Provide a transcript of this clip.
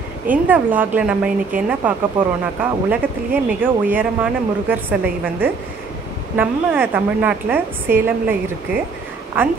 இந்த vlogல நம்ம இன்றைக்கி என்ன பார்க்க போகிறோம்னாக்கா, உலகத்திலேயே மிக உயரமான முருகர் சிலை வந்து நம்ம தமிழ்நாட்டில் சேலமில் இருக்குது. அந்த